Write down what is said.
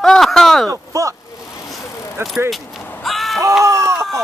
Oh! What the fuck? That's crazy. Oh!